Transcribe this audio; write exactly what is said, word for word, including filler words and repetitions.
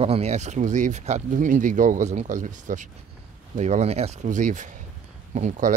Valami exkluzív, hát mindig dolgozunk, az biztos, de hogy valami exkluzív munka.